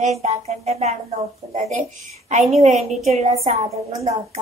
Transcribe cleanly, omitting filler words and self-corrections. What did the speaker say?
ഉണ്ടാക്കേണ്ടതാണ് നോക്കുന്നത്. അതിന് വേണ്ടിയിട്ടുള്ള സാധനങ്ങൾ നോക്കാം.